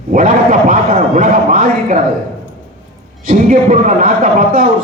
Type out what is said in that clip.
உலகத்தை பார்க்கிற உலகம் மாறி இருக்கிறது. சிங்கப்பூர் நாட்டை பார்த்தா ஒரு